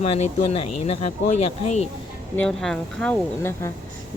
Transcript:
มาในตัวไหนนะคะ ก็อยากให้แนวทางเข้านะคะ